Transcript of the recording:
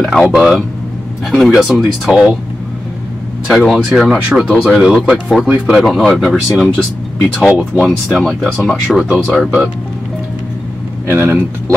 Alba. And then we got some of these tall tagalongs here. I'm not sure what those are. They look like forkleaf, but I don't know. I've never seen them just be tall with one stem like that, so I'm not sure what those are. But and then